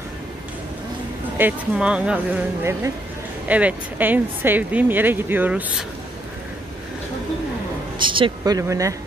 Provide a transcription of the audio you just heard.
Et mangal ürünleri. Evet, en sevdiğim yere gidiyoruz. Çiçek bölümüne.